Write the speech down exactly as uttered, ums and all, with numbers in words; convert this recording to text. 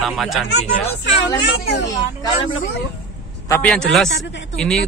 Nama candinya. Tapi yang jelas ini.